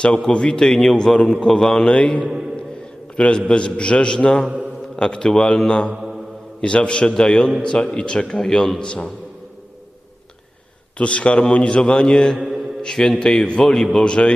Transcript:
Całkowitej, nieuwarunkowanej, która jest bezbrzeżna, aktualna i zawsze dająca i czekająca. To zharmonizowanie świętej woli Bożej.